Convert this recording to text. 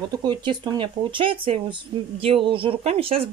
Вот такое тесто у меня получается. Я его делала уже руками. Сейчас.